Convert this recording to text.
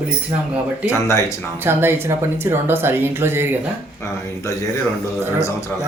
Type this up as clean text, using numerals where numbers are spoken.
ఇచ్చినాం కాబట్టి చందా ఇచ్చినాము. చందా ఇచ్చినప్పటి నుంచి రెండోసారి ఇంట్లో చేరి కదా. ఇంట్లో చేరి 2 సంవత్సరాలు.